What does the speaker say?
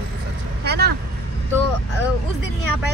है ना, तो उस दिन नहीं आ पाए।